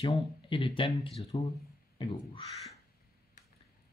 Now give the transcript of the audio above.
Et les thèmes qui se trouvent à gauche.